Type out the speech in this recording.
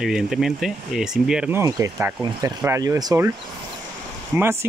Evidentemente es invierno, aunque está con este rayo de sol. Más.